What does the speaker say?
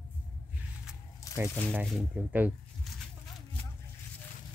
Cây trong đây thì 1,4 triệu.